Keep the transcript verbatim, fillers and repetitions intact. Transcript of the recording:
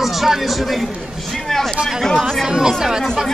Rozgrzanie się tej zimnej, aczkolwiek gorącej atmosfery.